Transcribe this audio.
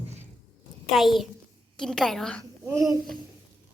ไก่ กินไก่เหรอ